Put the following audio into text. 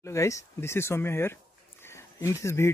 Hello guys, this is Soumya here. In this video.